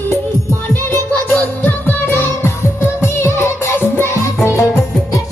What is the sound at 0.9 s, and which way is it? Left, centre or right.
Music, left.